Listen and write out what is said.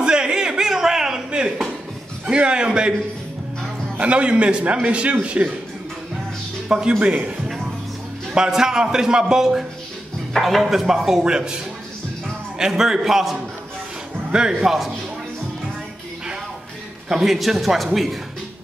He ain't been around in a minute. Here I am, baby. I know you miss me. I miss you, shit. Fuck you been. By the time I finish my bulk, I want this by 4 reps. And it's very possible. Very possible. I'm hitting chest twice a week.